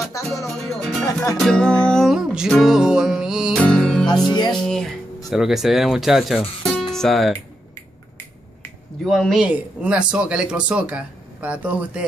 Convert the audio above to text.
You and me. Así es. De lo que se viene, muchachos, ¿sabes? You and me, una soca, electrosoca, para todos ustedes.